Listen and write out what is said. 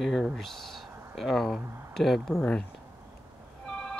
Here's Aldebaran.